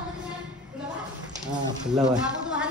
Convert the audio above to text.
ହଁ, ଫୁଲ।